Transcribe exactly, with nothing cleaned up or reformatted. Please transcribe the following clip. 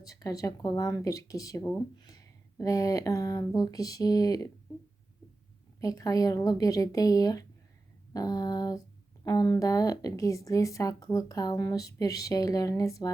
Çıkacak olan bir kişi bu. Ve e, bu kişi pek hayırlı biri değil. E, onda gizli saklı kalmış bir şeyleriniz var.